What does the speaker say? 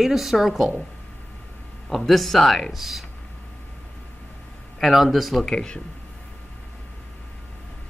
A circle of this size and on this location.